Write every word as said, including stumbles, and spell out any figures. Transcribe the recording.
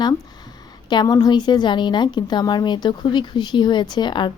কেমন হয়েছে জানি না, কিন্তু আমার মেয়ে তো খুবই খুশি হয়েছে। আর।